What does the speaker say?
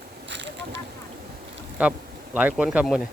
ครับหลายคนครับมื้อนี้